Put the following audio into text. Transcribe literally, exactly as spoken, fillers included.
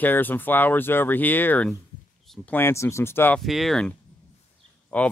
Care of some flowers over here and some plants and some stuff here, and all.